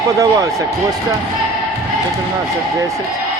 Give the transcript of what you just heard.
Подавався Костя. 14-10.